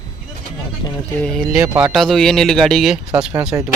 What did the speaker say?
ಮತ್ತೇನೈತಿ ಇಲ್ಲಿ ಪಾಟದು ಏನಿಲ್ಲ ಗಾಡಿಗೆ, ಸಸ್ಪೆನ್ಸ್ ಐತಿ.